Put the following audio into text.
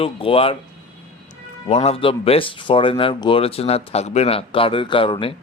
গোয়ার one of the best foreigner Gorachana থাকবে না কার্ডের কারণে।